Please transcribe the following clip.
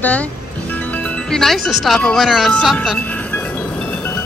Day. Be nice to stop a winner on something.